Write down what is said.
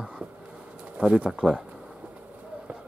Tady takhle.